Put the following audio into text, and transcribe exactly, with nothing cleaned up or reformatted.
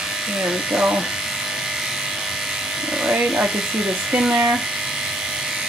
There we go. All right, I can see the skin there.